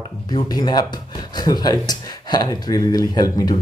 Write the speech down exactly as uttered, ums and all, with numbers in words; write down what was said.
Beauty nap, right? And it really, really helped me to